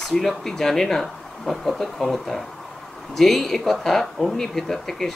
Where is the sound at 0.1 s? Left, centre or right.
Centre.